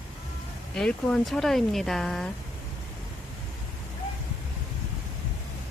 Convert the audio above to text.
엘크원 철화입니다.